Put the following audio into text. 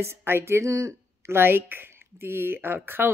I didn't like the color.